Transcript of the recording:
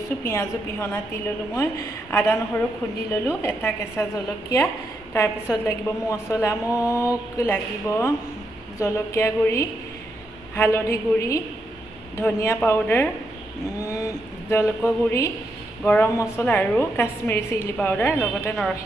পিঁয়াজো পিহনাত দি ল'লোঁ মই, আদা নহৰু খুন্দি ল'লোঁ, এটা কেঁচা জলকীয়া। তাৰপিছত লাগিব মছলা, মোক লাগিব জলকীয়া গুড়ি, হালধি গুড়ি, ধনিয়া পাউডাৰ, জলকীয়া গুড়ি, গৰম মছলা আৰু কাশ্মীৰী চিলি পাউডাৰ, লগতে নৰসিংহ।